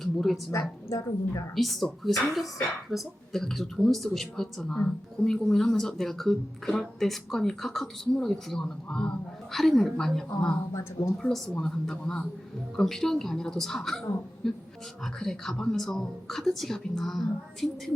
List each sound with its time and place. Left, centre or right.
0.0 s a woman's voice: centre
0.9 s a woman's voice: left
1.5 s speech: centre
4.7 s a woman's voice: centre
5.3 s a woman's voice: centre